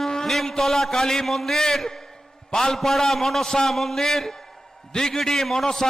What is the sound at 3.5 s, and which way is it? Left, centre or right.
A man's voice, centre.